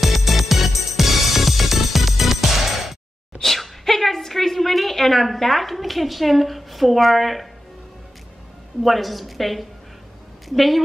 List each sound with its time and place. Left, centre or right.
0.0 s music: centre
3.4 s a sound: centre
8.8 s a woman's voice: centre